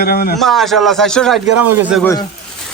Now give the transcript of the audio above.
মাশাআল্লাহ, 460 গ্রাম হয়ে গেছে কই।